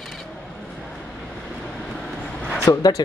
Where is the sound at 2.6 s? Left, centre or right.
Left.